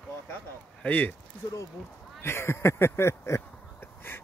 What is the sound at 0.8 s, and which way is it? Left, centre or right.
Speech, left.